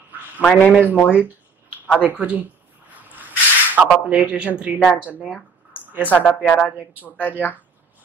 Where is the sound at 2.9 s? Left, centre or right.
Right.